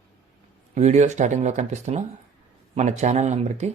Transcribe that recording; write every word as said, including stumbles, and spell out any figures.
Video స్టార్టింగ్లో కనిపిస్తున్న మన ఛానల్ నెంబర్కి.